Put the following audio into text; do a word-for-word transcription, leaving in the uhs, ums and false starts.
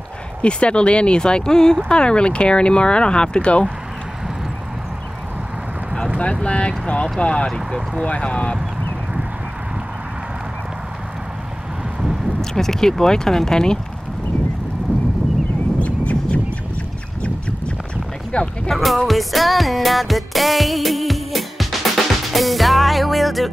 He's settled in. He's like, mm, I don't really care anymore. I don't have to go. Outside leg, tall body. Good boy, Hobbs. There's a cute boy coming, Penny. Make him go. Kick it. Tomorrow is another day, and I will do.